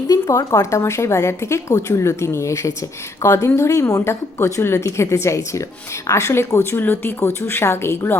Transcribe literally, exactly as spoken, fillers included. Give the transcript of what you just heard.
একদিন পর কর্তামশাই বাজার থেকে কচুরলতি নিয়ে এসেছে। কদিন ধরেই মনটা খুব কচুরলতি খেতে চাইছিল। আসলে কচুরলতি, কচুর শাক এইগুলো।